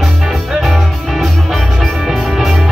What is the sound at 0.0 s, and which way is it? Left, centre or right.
Music, centre.